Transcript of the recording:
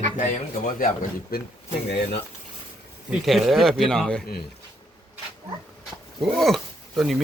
ไก่มันก็บ่แซ่บก็สิเป็นจังไดเนาะ นี่แค่เด้อพี่น้องเลย อืม โอ้ตัวนี้